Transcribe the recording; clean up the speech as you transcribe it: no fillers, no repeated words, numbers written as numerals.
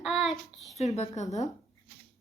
Aç. Sür bakalım.